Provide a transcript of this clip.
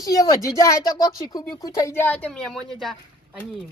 એ વધી જાય તો કોક શીખું બીખું થઈ જાય તો મહેમાને જા અને.